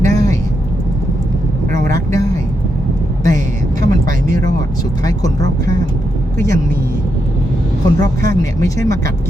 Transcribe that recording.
ได้ เรารักได้ แต่ถ้ามันไปไม่รอดสุดท้ายคนรอบข้างก็ยังมี คนรอบข้างเนี่ยไม่ใช่มากัดกิน